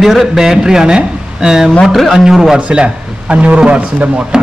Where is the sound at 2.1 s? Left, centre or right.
Centre.